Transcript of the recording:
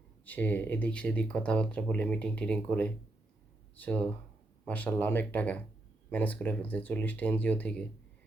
সে এদিক সেদিক কথাবার্তা বলে মিটিং টিটিং করে, সো মাশাআল্লাহ অনেক টাকা ম্যানেজ করে ফেলছে 40টা এনজিও থেকে।